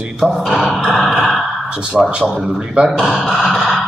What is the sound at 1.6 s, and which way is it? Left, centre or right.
Speech, centre.